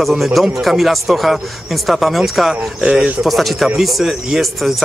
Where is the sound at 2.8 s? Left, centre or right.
Right.